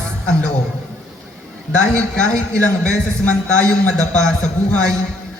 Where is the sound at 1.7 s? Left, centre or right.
Centre.